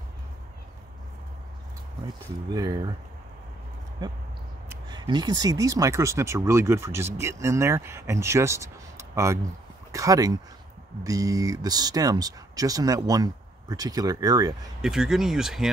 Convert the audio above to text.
Right to there. Yep. And you can see these microsnips are really good for just getting in there and just cutting the stems just in that one particular area. If you're going to use hand